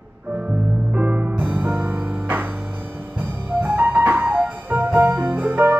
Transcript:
(no speech)